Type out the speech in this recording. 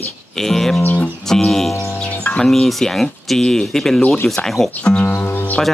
F G มันมีเสียง G ที่เป็น root อยู่สาย 6 เพราะฉะ